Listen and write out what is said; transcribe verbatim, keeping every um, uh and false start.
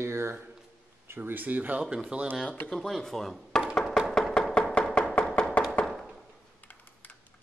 Here to receive help in filling out the complaint form.